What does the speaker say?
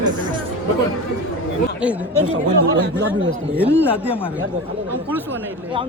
ಒಂದು ಗುಲಾಬಿ. ಎಲ್ಲ ಅದೇ ಮಾರ್ರೆ. ಕುಳಿಸುವನ ಇಲ್ಲಿ.